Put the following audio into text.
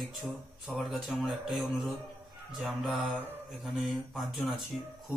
দেখছো, সবার কাছে আমার একটাই অনুরোধ যে আমরা এখানে পাঁচজন আছি, খুব।